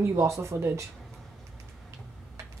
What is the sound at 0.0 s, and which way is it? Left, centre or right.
Speech, right.